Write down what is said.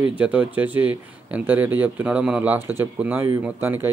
ఈ జత వచ్చేసి ఎంత రేటు చెప్తున్నాడో మనం లాస్ట్లో చెప్పుకుందాం. ఇవి మొత్తానికి.